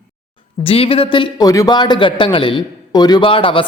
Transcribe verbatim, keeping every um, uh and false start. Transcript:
ജീവിതത്തിൽ ഒരുപാട് ഘട്ടങ്ങളിൽ ഒരുപാട്.